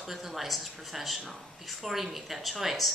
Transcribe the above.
With a licensed professional before you make that choice.